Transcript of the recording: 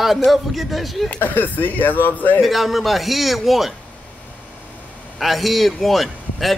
I never forget that shit. See, that's what I'm saying. Nigga, I remember I hid one.